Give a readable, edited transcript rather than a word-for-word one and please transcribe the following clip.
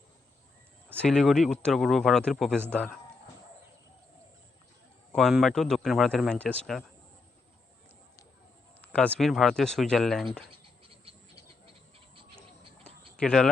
শিলিগুড়ি উত্তর পূর্ব ভারতের প্রবেশদ্বার। কয়েম্বাটোর দক্ষিণ ভারতের ম্যানচেস্টার। কাশ্মীর ভারতের সুইজারল্যান্ড। কেরালা।